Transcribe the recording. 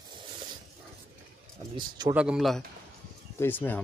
अब इस छोटा गमला है तो इसमें हम।